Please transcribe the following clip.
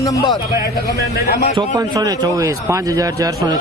Number. 5424, 5400.